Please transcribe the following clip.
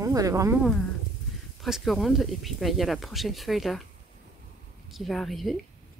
Elle est vraiment presque ronde. Et puis il y a la prochaine feuille là qui va arriver.